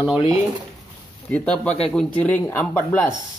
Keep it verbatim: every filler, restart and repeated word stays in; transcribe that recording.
Noli, kita pakai kunci ring empat belas.